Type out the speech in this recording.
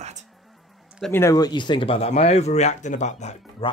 Let me know what you think about that. Am I overreacting about that?